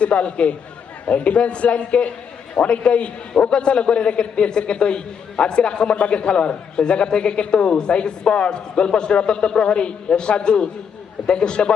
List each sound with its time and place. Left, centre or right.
0.0 s a man's voice: left